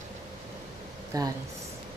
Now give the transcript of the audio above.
Goddess.